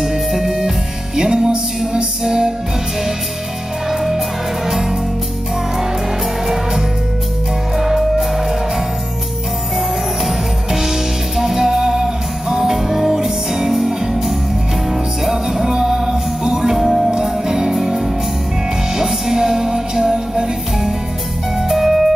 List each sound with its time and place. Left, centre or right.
0.3 s music: centre
3.9 s music: centre
6.4 s music: centre
9.8 s music: centre
15.6 s music: centre
17.1 s music: right
18.9 s music: centre